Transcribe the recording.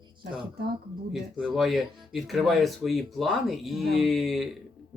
Так і так буде. Відкриває свої плани і.